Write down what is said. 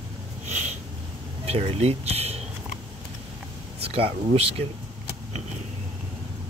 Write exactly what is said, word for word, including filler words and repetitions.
Terry Leach. Scott Ruskin.